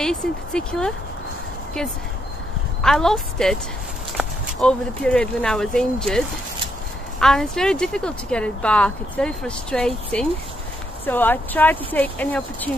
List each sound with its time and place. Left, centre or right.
0.0 s speech: centre
2.8 s speech: centre